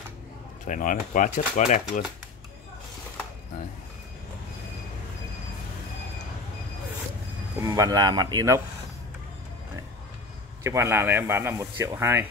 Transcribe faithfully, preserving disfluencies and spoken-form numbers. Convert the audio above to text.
Phải nói là quá chất quá đẹp luôn. Đấy. Bàn là mặt inox. Đấy. Chiếc bàn là này em bán là một triệu hai.